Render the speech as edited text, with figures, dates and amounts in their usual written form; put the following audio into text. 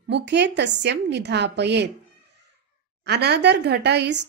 Mukhe tasyam nidhapayet. Another ghata is